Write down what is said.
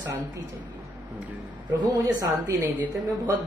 शांति चाहिए। प्रभु मुझे शांति नहीं देते, मैं बहुत।